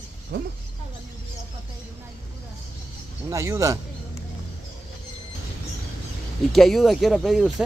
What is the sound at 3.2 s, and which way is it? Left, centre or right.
Speech, centre.